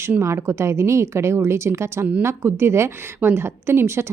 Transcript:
ಮಾಡ್ಕೋತಾ ಇದ್ದೀನಿ. ಈ ಕಡೆ ಹುರುಳಿ ಜಿನ್ಕ ಚೆನ್ನಾಗಿ ಕುದ್ದಿದೆ. ಒಂದು 10 ನಿಮಿಷ.